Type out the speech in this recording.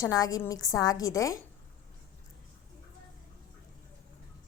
ಚೆನ್ನಾಗಿ ಮಿಕ್ಸ್ ಆಗಿದೆ.